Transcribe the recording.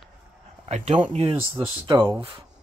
I don't use the stove.